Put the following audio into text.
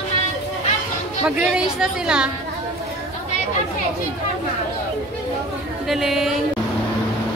Magre-race na sila. Galing.